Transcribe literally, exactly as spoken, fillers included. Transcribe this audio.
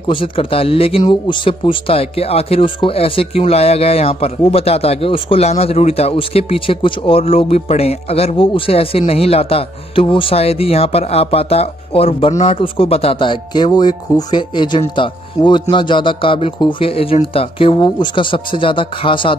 कोशिश करता है, लेकिन वो उससे पूछता है कि आखिर उसको ऐसे क्यों लाया गया यहाँ पर। वो बताता है कि उसको लाना जरूरी था, उसके पीछे कुछ और लोग भी पड़े हैं, अगर वो उसे ऐसे नहीं लाता तो वो शायद ही यहाँ पर आ पाता। और बर्नार्ड उसको बताता है कि वो एक खुफिया एजेंट था, वो इतना ज्यादा काबिल खुफिया एजेंट था कि वो उसका सबसे ज्यादा खास।